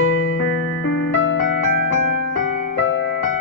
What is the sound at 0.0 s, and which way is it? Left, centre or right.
Music, left.